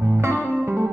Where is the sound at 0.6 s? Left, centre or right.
Right.